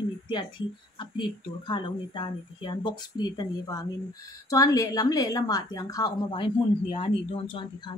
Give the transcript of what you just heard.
Hemi tiat hi a pleat tur kha lo ni ta a ni ti hian box pleat a nih vangin chuan lehlam lehlamah tiang kha a awm avangin hmun hnih a nih dawn chuan tikhan.